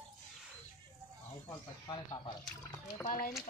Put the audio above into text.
ఆవు పాలు పచ్చి పాలే తాపాలి. ఏ పాలైనా.